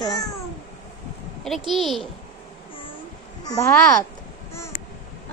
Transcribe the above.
এটা কি ভাত?